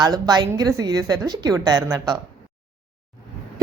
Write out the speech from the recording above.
ആള് ഭയങ്കര സീരിയസ് ആയിരുന്നു, പക്ഷെ ക്യൂട്ടായിരുന്നു കേട്ടോ.